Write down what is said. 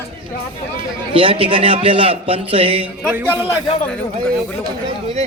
या ठिकाणी आपल्याला पंच हे.